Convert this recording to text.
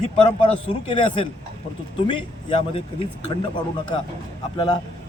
ही परंपरा सुरू केली असेल, परंतु तुम्ही यामध्ये कधीच खंड पाडू नका. आपल्याला.